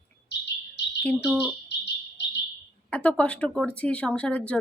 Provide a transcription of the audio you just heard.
কিন্তু এত কষ্ট করছি সংসারের জন্য।